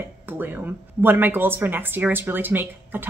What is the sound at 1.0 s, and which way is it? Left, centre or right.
Speech, right.